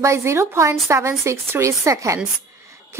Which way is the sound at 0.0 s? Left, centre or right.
Right.